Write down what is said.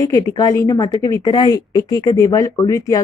කෙටි කාලීන මතක විතරයි. එක එක දේවල් ඔළුවේ.